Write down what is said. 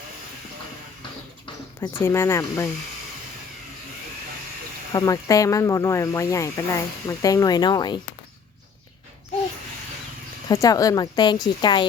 เพิ่นสิมานับเบิ่ง เพราะหมากแตงมันบ่หน่วยบ่ใหญ่ปานใด หมากแตงหน่วยน้อย เขาเจ้าเอิ้นหมากแตงขี้ไก่